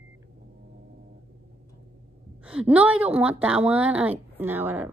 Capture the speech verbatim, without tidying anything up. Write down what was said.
No, I don't want that one. I, no, whatever.